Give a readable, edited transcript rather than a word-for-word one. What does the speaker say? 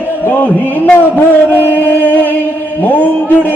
গহিনা ভরে মন জুড়ে।